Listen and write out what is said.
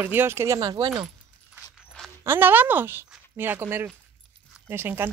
Por Dios, qué día más bueno. Anda, vamos. Mira, a comer. Les encanta.